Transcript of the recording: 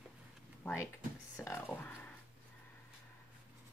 Like so.